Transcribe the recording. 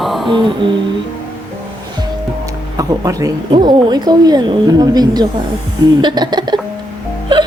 Mm-mm. Ako rin. Oo, ikaw yan. Oh, naka-video ka. Mm.